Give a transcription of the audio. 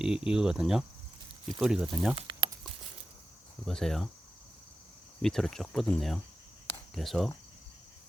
이거거든요. 이 뿌리거든요. 보세요. 밑으로 쭉 뻗었네요. 계속.